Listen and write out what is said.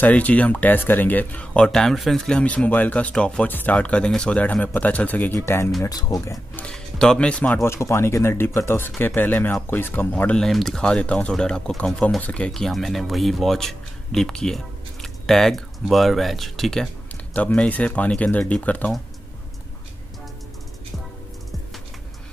सारी चीज़ें हम टेस्ट करेंगे और टाइम रेफरेंस के लिए हम इस मोबाइल का stop watch start कर देंगे सो that हमें पता चल सके कि 10 मिनट्स हो गए। तो अब मैं स्मार्ट वॉच को पानी के अंदर डिप करता हूँ। उसके पहले मैं आपको इसका मॉडल नेम दिखा देता हूँ सो that आपको कंफर्म हो सके कि हाँ मैंने वही वॉच डिप की है, tag verve as, ठीक है। तब मैं इसे पानी के अंदर डिप करता हूँ।